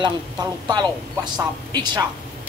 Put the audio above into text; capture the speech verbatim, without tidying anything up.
Walang talo-talo, basta Exact.